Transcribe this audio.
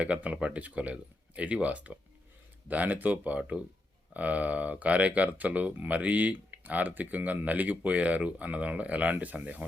కార్యకర్తలు పట్టించుకోలేదు, ఇది వాస్తవం. దానితో పాటు కార్యకర్తలు మరీ ఆర్థికంగా నలిగిపోయారు అన్నదానిలో ఎలాంటి సందేహం.